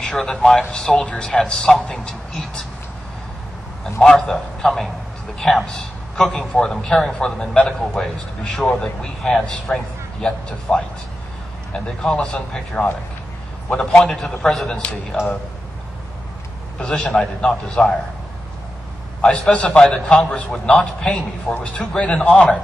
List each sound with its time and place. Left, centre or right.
0.0 s a man's voice: centre
4.0 s a man's voice: centre
16.7 s a man's voice: centre
19.2 s a man's voice: centre